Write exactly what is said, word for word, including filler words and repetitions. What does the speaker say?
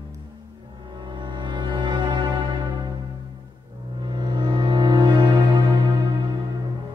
(no speech)